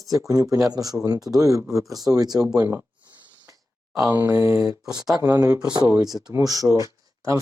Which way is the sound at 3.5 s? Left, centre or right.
Right.